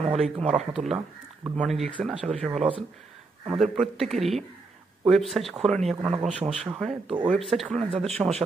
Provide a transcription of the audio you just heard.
আলাইকুম রহমতুল্লাহ। Good morning DXN, আশা করি সবাই ভালো আছেন। আমাদের প্রত্যেকেরই ওয়েবসাইট খোলা নিয়ে কোনো না কোনো সমস্যা হয়। তো ওয়েবসাইট খোলা নিয়ে যাদের সমস্যা,